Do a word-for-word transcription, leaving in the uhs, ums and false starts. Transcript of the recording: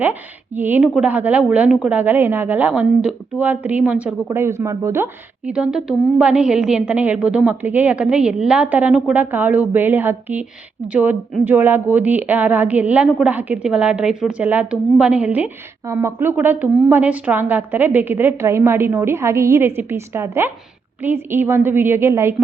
ಏನು ಕೂಡ ಆಗಲ್ಲ, ಹುಳನೂ ಕೂಡ ಆಗಲ್ಲ, ಏನಾಗಲ್ಲ. ಒಂದು two R three ಮಂತ್ಸ್ವರೆಗೂ ಕೂಡ ಯೂಸ್ ಮಾಡ್ಬೋದು. ಇದಂತೂ ತುಂಬಾ ಹೆಲ್ದಿ ಅಂತಲೇ ಹೇಳ್ಬೋದು ಮಕ್ಕಳಿಗೆ. ಯಾಕಂದರೆ ಎಲ್ಲ ಥರನೂ ಕೂಡ ಕಾಳು, ಬೇಳೆ, ಅಕ್ಕಿ, ಜೋ ಜೋಳ, ಗೋಧಿ, ರಾಗಿ ಎಲ್ಲನೂ ಕೂಡ ಹಾಕಿರ್ತೀವಲ್ಲ, ಡ್ರೈ ಫ್ರೂಟ್ಸ್ ಎಲ್ಲ ತುಂಬಾ ಹೆಲ್ದಿ. ಮಕ್ಕಳು ಕೂಡ ತುಂಬಾ ಸ್ಟ್ರಾಂಗ್ ಆಗ್ತಾರೆ. ಬೇಕಿದ್ದರೆ ಟ್ರೈ ಮಾಡಿ ನೋಡಿ. ಹಾಗೆ ಈ ರೆಸಿಪಿ ಇಷ್ಟ ಆದರೆ ಪ್ಲೀಸ್ ಈ ಒಂದು ವಿಡಿಯೋಗೆ ಲೈಕ್.